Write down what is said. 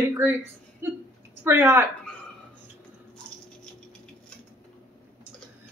It creeps. It's pretty hot.